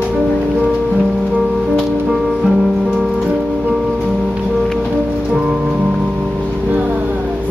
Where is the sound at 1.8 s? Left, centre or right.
Centre.